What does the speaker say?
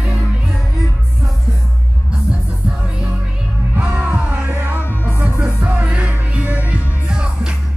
Success. A success story. I am a success story. Yeah.